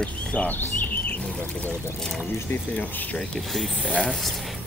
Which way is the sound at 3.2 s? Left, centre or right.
Centre.